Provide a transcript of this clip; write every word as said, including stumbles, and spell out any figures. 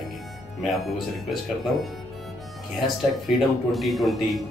मैं आप लोगों से रिक्वेस्ट करता हूँ कि hashtag freedom twenty twenty.